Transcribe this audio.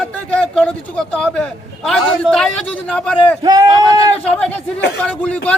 থেকে কোনো কিছু করতে হবে। আর যদি তাইও যদি না পারে, আমাদেরকে সবাইকে সিরিয়াস করে গুলি করে।